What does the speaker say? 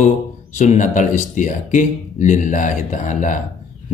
Sunnatal istiyaki lillahi ta'ala.